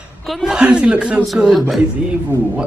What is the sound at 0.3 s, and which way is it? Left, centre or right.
Speech, centre.